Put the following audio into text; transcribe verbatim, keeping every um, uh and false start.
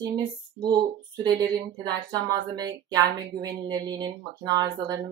Bu sürelerin, tedarikçiden malzeme gelme güvenilirliğinin, makine arızalarının